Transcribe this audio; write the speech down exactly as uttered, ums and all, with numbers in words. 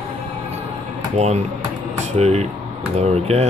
One, two, lower again.